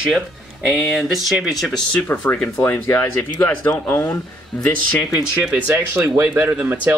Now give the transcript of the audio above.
And this championship is super freaking flames, guys. If you guys don't own this championship, it's actually way better than Mattel.